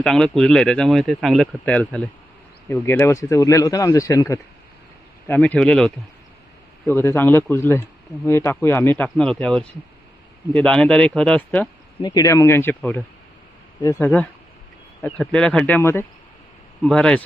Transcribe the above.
चांगलं कुजलं आहे, त्याच्यामुळे ते चांगलं खत तयार झालं आहे. हे गेल्या वर्षीचं उरलेलं होतं ना आमचं शेणखत, ते आम्ही ठेवलेलं होतं. ते चांगलं कुजलं आहे, त्यामुळे टाकूया, आम्ही टाकणार आहोत यावर्षी. आणि ते दाणेदार एक खत असतं आणि किड्या मुंग्यांचे पावडर, ते सगळं त्या खतलेल्या खड्ड्यामध्ये भरायचं.